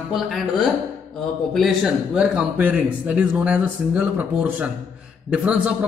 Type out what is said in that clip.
And the population we are comparing, that is known as a single proportion. Difference of